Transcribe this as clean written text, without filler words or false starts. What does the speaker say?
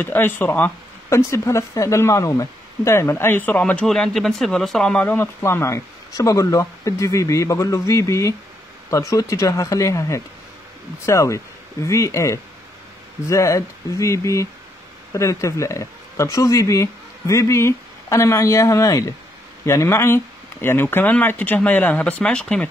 اي سرعة بنسبها للمعلومة. دائما اي سرعة مجهولة عندي بنسبها لسرعة معلومة بتطلع معي. شو بقول له؟ بدي VB، بقول له VB. طيب شو اتجاهها؟ خليها هيك، بتساوي VA زائد VB relative ل A. طيب شو VB؟ VB أنا معي إياها مايلة، يعني معي يعني وكمان مع اتجاه ميلانها، بس معيش قيمتها.